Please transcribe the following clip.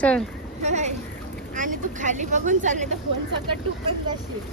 चल. आणि तू खाली बघून चालले तर फोन सकट टुपत जाशील.